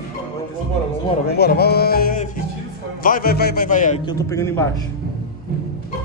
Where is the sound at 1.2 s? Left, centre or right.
Left.